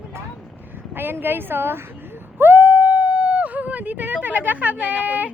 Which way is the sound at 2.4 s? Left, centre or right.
Right.